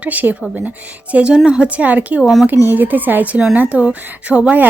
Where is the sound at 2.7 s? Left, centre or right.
Right.